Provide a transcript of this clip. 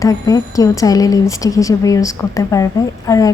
থাকবে, কেউ চাইলে লিপস্টিক হিসেবে ইউজ করতে পারবে। আর।